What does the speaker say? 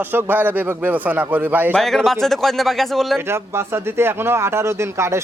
দর্শক ভাইরা বিবেক বিবেচনা করবে ভাই। ভাই, এখানে বাচ্চাদের কয়দিন বাকি আছে বললেন? এটা বাচ্চা দিতে এখনো 18 দিন কাটে।